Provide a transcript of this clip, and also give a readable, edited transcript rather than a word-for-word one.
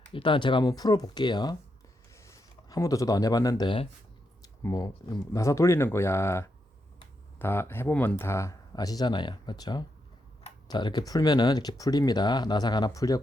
일단 제가 한번 풀어 볼게요. 한 번도 저도 안 해봤는데 뭐 나사 돌리는 거야 다 해보면 다 아시잖아요. 맞죠? 자, 이렇게 풀면은 이렇게 풀립니다. 나사가 하나 풀렸.